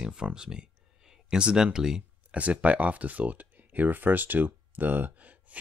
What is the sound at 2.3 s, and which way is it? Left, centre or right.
Speech, right.